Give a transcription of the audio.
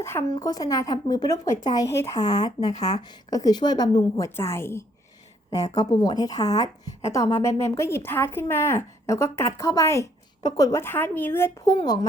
ทำโฆษณาทำมือเป็นรูปหัวใจให้ทาร์ตนะคะ ก็คือช่วยบำรุงหัวใจ แล้วก็โปรโมทให้ทาร์ตแล้วต่อมาแบมแบมก็หยิบทาร์ตขึ้นมา แล้วก็กัดเข้าไป ปรากฏว่าทาร์ตมีเลือดพุ่งออกมา